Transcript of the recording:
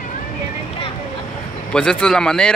Pues esta es la manera.